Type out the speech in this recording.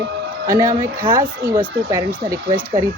અને અમે ખાસ એ વસ્તુ પેરેન્ટ્સને રિક્વેસ્ટ કરી.